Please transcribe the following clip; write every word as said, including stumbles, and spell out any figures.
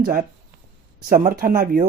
जात समर्थांना वियोग.